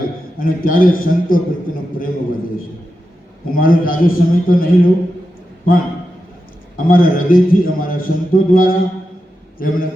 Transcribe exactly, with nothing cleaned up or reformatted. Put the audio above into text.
અને ત્યારે સંતો પ્રત્યેનો પ્રેમ વધે છે. હું મારો જાજો સમય તો નહીં લઉં, પણ અમારા હૃદયથી અમારા સંતો દ્વારા એમણે.